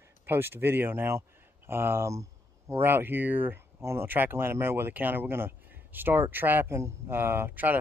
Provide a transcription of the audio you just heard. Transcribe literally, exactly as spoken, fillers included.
Post a video now. Um, we're out here on the tract of land in Meriwether County. We're gonna start trapping, uh, try to.